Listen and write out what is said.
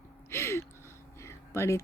Palit.